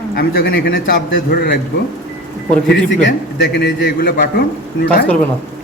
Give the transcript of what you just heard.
আমি যখন এখানে চাপ দিয়ে ধরে রাখবো পরে 3 সেকেন্ড, দেখেন এই যে এগুলো বাটন কাজ করবে না।